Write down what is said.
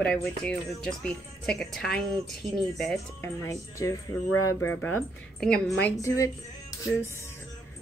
What I would do would just be take a tiny, teeny bit and like just rub, rub, rub. I think I might do it just.